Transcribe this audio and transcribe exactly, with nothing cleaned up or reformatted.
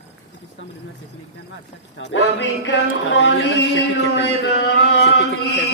İstanbul Üniversitesi'ne giden varsa kitabı. وبك الخليل إبراهيم.